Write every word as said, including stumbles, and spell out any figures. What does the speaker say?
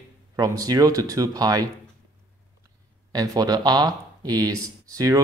from zero to two pi, and for the r is zero.